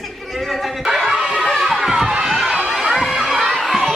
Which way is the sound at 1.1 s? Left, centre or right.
Centre.